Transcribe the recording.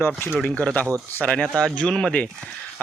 डॉर्फची loading करत आहोत. सरांनी आता जूनमध्ये.